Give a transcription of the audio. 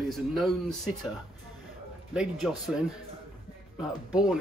Is a known sitter. Lady Jocelyn, born